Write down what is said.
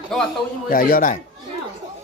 យកដែរ។